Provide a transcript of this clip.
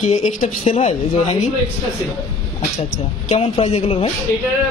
কি extra sell হয় এই যে hanging? Extra sell. আচ্ছা আচ্ছা, কেমন প্রাইস এগুলোর ভাই? এটা?